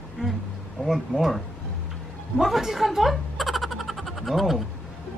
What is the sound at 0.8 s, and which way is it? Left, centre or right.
Speech, centre.